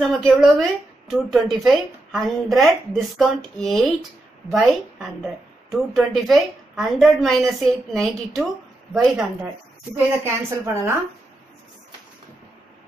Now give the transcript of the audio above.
நமக்கு எவ்வளவு? 225, 100 discount 8 by 100. 225, 100 minus 8 92 by 100. இப்போ இதை கேன்சல் பண்ணலாம்.